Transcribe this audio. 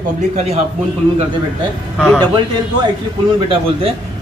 Public खाली half moon, full moon करते बेटा है। ये डबल टेल को actually full moon बेटा बोलते हैं।